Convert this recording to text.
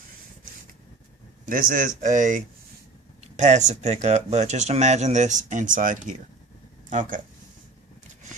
This is a passive pickup, but just imagine this inside here. Okay.